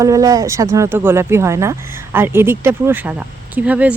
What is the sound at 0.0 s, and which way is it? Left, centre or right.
Speech, centre.